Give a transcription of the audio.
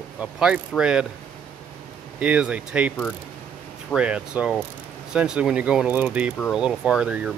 A pipe thread is a tapered thread, so essentially when you're going a little deeper or a little farther, you're